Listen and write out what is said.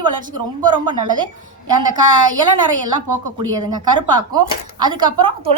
வளர்ச்சிக்கு ரொம்ப ரொம்ப நல்லது. அந்த இளநரையெல்லாம் போக்கக்கூடியதுங்க, கருப்பாக்கும். அதுக்கப்புறம்.